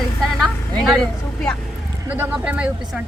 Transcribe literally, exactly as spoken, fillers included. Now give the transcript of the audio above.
సరేనా? ఏంటిది? చూపియా. నువ్వు దొంగ ప్రేమ చూపిస్తుంటే.